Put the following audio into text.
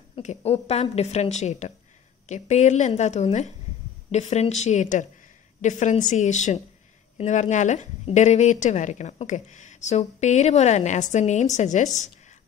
Okay, op-amp differentiator. Okay, പേരിൽ എന്താ തോന്നുന്നത്? ഡിഫറൻഷിയേറ്റർ, ഡിഫറൻസിയേഷൻ എന്ന് പറഞ്ഞാൽ ഡെറിവേറ്റീവ് ആയിരിക്കണം. ഓക്കെ, സോ പേര് പോലെ തന്നെ, as the name suggest,